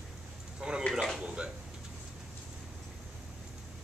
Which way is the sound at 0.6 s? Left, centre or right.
Centre.